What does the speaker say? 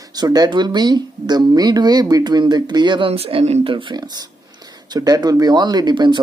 So that will be the midway between the clearance and interference. So that will be only depends.